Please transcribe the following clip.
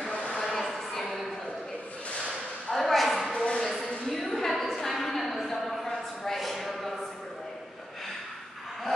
Everybody has to stay with him until it takes. Otherwise, gorgeous. And you had the timing on those double fronts right. You were both super late.